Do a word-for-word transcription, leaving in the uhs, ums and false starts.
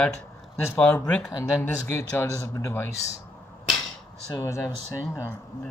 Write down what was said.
This power brick, and then this gate charges up the device. So as I was saying, um,